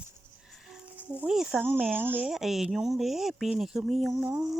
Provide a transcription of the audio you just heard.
อุ้ย สังแมงเด้ ไอ้ยุงเด้ ปีนี้คือมียุงเนา